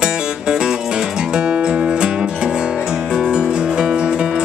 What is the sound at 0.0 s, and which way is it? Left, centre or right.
Music, centre.